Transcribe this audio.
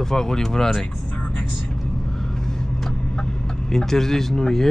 Să fac o livrare. Interzis nu e.